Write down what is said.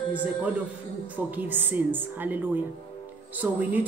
He's a God of who forgives sins. Hallelujah. So we need